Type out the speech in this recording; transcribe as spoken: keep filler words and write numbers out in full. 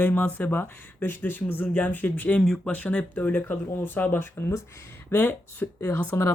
Süleyman Seba, Beşiktaş'ımızın gelmiş geçmiş en büyük başkanı, hep de öyle kalır, onursal başkanımız ve Hasan Arat.